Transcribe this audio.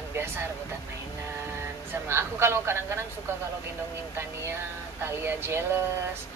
Biasa rebutan mainan. Sama aku kalau kadang-kadang suka kalau gendongin Tania, Thalia jealous.